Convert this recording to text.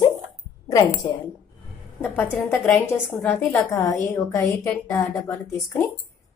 Grind చేయాలి. పచ్చడి అంతా గ్రైండ్ చేసుకున్న తర్వాత ఇలా ఒక 8 డబ్బాలు తీసుకుని.